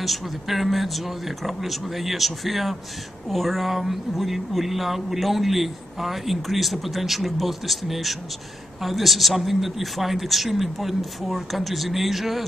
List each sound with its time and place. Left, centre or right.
0.0 s speech: centre